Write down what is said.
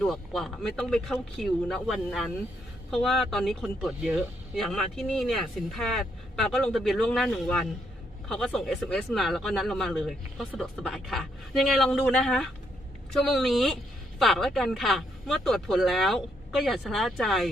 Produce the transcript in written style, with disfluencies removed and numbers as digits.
ดวกกว่า ไม่ต้องไปเข้าคิวนะวันนั้น เพราะว่าตอนนี้คนตรวจเยอะ อย่างมาที่นี่เนี่ยสินแพทย์ปาก็ลงทะเบียนล่วงหน้า1 วัน เขาก็ส่ง SMS มาแล้วก็นัดเรามาเลย ก็สะดวกสบายค่ะ ยังไงลองดูนะคะ ชั่วโมงนี้ฝากไว้กันค่ะ เมื่อตรวจผลแล้วก็อย่าชะล่าใจ